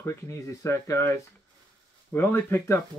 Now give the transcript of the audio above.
Quick and easy set, guys. We only picked up